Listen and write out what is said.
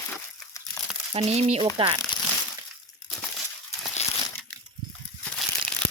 วันนี้มีโอกาส